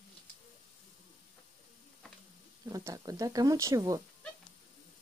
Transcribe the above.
Вот так вот, да? Кому чего.